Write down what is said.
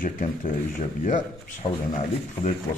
كانت إيجابية. بصحة والهنا عليك، تقدر.